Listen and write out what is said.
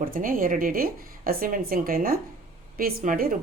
ಕೊಡ್ತೀನಿ. 2 ಇಡೀ ಹಸಿಮೆಣಸಿನ್ಕಾಯಿನ ಪೀಸ್ ಮಾಡಿ.